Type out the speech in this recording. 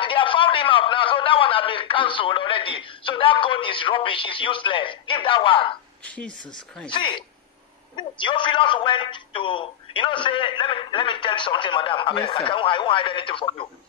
They have found him out now, so that one has been cancelled already. So that code is rubbish, it's useless. Leave that one. Jesus Christ. See, Theophilus went to, say, let me tell you something, madam. Yes, sir. I won't hide anything from you.